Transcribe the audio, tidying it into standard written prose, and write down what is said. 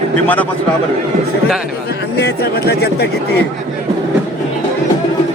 मी मनापासून आभार व्यक्त करतो. धन्यवाद. अन्यायाचा बदला जनता घेते.